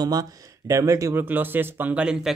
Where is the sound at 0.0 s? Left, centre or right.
Right.